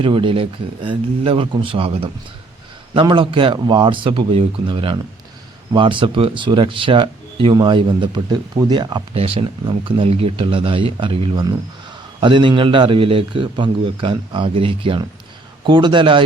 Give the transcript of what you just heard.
ഒരു വീഡിയോയിലേക്ക് എല്ലാവർക്കും സ്വാഗതം. നമ്മളൊക്കെ വാട്സപ്പ് ഉപയോഗിക്കുന്നവരാണ്. വാട്സപ്പ് സുരക്ഷയുമായി ബന്ധപ്പെട്ട് പുതിയ അപ്ഡേഷൻ നമുക്ക് നൽകിയിട്ടുള്ളതായി അറിവിൽ വന്നു. അത് നിങ്ങളുടെ അറിവിലേക്ക് പങ്കുവെക്കാൻ ആഗ്രഹിക്കുകയാണ്. കൂടുതലായി.